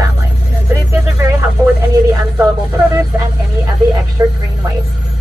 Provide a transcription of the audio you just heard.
Family. So these guys are very helpful with any of the unsellable produce and any of the extra green waste.